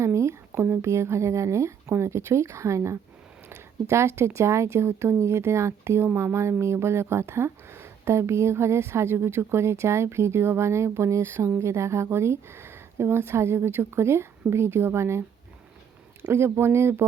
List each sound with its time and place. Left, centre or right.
0.0 s speech: right
16.3 s speech: right